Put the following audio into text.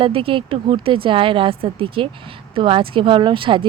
দিকে একটু ঘুরতে যায় রাস্তার দিকে। তো আজকে ভাবলাম সাজিয়ে।